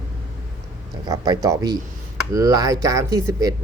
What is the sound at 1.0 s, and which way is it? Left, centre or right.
Speech, centre.